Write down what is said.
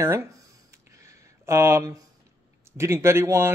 Aaron. Getting Betty One.